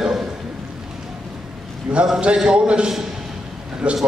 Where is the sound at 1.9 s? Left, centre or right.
Right.